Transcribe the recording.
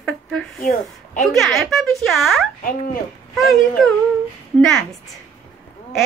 U. 그게 알파벳이야? N U. 아이고. Next.